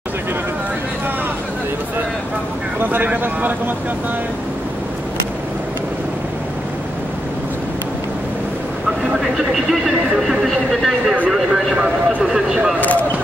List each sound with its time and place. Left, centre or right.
2.8 s speech: right
9.5 s a sound: centre
12.2 s vehicle: centre